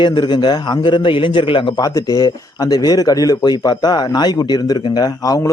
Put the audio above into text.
இருந்திருக்குங்க. அங்க இருந்த இளைஞர்கள் அங்க பார்த்துட்டு அந்த வேருக்கு அடியில போய் பார்த்தா நாய்க்குட்டி இருந்திருக்குங்க. அவங்களும்.